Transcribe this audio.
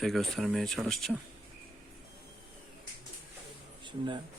Size göstermeye çalışacağım. Şimdi.